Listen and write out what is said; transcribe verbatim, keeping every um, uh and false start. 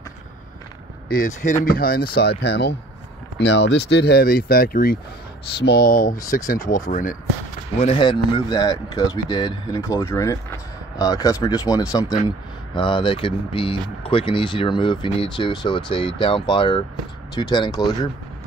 Is hidden behind the side panel. Now this did have a factory small six inch woofer in it. Went ahead and removed that because we did an enclosure in it. Uh, customer just wanted something uh, that could be quick and easy to remove if you need to, so it's a downfire two ten enclosure.